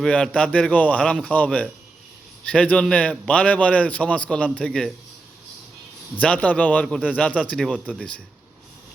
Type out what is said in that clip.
আর তাদেরকেও হারাম খাওয়াবে, সেই জন্যে বারে বারে সমাজ কল্যাণ থেকে যাতা ব্যবহার করতে, যাতা চিঠিপত্র দিছে।